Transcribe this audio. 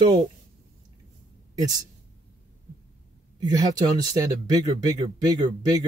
So you have to understand a bigger, bigger, bigger, bigger.